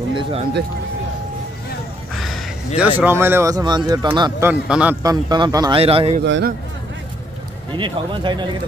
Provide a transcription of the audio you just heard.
घुम्दैछौँ हामी चाहिँ। जस रमाइलो भएको छ, मान्छेहरू टनाटन टनाटन टनाटन आइराखेको छ होइन। हिँड्ने ठाउँ पनि छैन अलिकति।